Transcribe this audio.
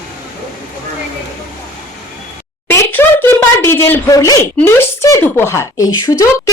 Petrol কিংবা diesel ভরলেই নিশ্চিত উপহার। এই সুযোগ।